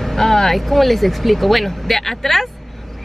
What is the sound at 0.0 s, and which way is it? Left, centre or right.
Speech, centre.